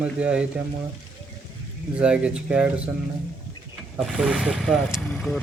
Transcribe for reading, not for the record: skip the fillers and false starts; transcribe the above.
मध्ये आहे, त्यामुळं जागेची काय अडचण नाही. हा परिसर पहा.